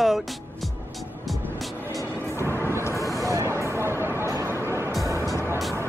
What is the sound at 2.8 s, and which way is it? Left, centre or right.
Vehicle, left.